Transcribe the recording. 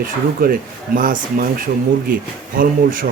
শুরু করে মাছ, মাংস, মুরগি, ফলমূল সহ।